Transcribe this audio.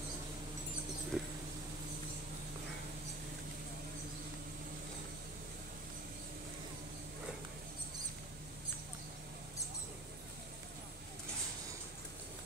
(no speech)